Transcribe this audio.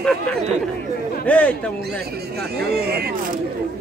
Eita, moleque do cachorro.